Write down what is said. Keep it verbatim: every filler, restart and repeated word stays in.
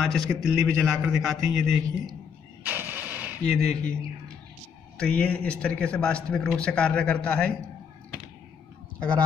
माचिस की तिल्ली भी जलाकर दिखाते हैं। ये देखिए, ये देखिए, तो ये इस तरीके से वास्तविक रूप से कार्य करता है। अगर।